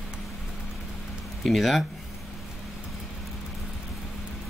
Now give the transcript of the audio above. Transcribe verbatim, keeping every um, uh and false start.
Give me that.